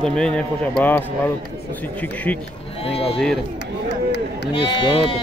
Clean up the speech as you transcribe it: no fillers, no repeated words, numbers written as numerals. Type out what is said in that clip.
Também, né? Forte abraço lá do Sítio Chique Chique, né, em Gazeira. Inês Dantas.